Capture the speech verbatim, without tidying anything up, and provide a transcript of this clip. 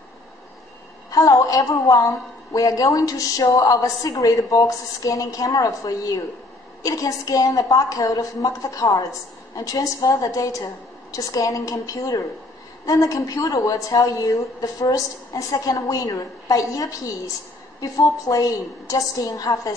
Hello everyone, we are going to show our cigarette box scanning camera for you. It can scan the barcode of marked cards and transfer the data to scanning computer. Then the computer will tell you the first and second winner by earpiece before playing, just in half a